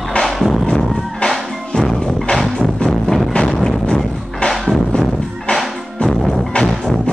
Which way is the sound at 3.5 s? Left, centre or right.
Centre.